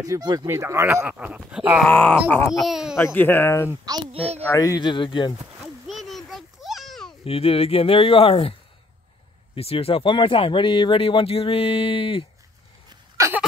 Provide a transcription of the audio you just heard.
You pushed me down. Again. Again. I did it. I did it again. I did it again. You did it again. There you are. You see yourself one more time. Ready, ready, 1, 2, 3.